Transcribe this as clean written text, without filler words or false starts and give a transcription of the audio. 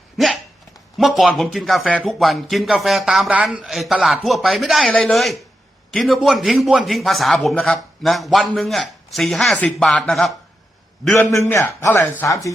เนี่ย เมื่อก่อนผมกินกาแฟทุกวัน กินกาแฟตามร้านตลาดทั่วไปไม่ได้อะไรเลย กินแล้วบ้วนทิ้งบ้วนทิ้งภาษาผมนะครับนะวันหนึ่งอ่ะ40-50 บาทนะครับ เดือนหนึ่งเนี่ยเท่าไหร่3 4